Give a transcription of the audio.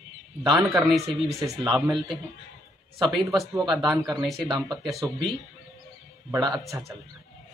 दान करने से भी विशेष लाभ मिलते हैं। सफ़ेद वस्तुओं का दान करने से दाम्पत्य सुख भी बड़ा अच्छा चलता है।